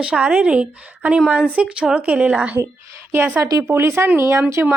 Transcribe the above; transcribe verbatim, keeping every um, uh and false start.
शारीरिक आणि मानसिक छळ केलेला आहे. यासाठी पोलिसांनी आमची.